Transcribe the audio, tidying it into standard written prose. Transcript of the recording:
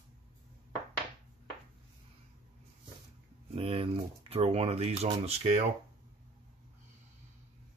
And we'll throw one of these on the scale.